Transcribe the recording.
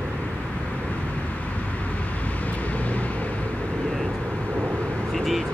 Стоять. Сидеть.